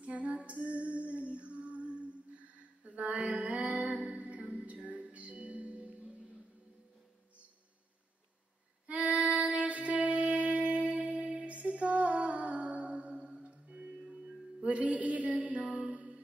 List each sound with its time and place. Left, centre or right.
0.0 s female singing: right
4.8 s music: right
8.8 s music: right
14.2 s music: right
14.8 s music: right